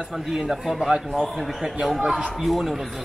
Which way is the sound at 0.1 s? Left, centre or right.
Centre.